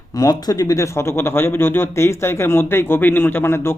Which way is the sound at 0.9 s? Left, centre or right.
Left.